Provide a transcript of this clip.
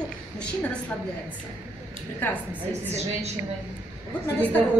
Мужчина расслабляется. Прекрасно. А если с женщиной? Вот надо осторожно.